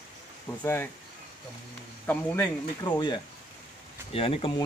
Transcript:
Bonsai kemuning mikro ya. Ya, ini kemuning.